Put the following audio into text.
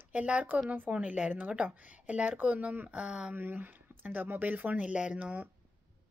എല്ലാവർക്കും ഒന്നും ഫോണില്ലായിരുന്നു കേട്ടോ. എല്ലാവർക്കും ഒന്നും എന്താ മൊബൈൽ ഫോൺ ഇല്ലായിരുന്നു.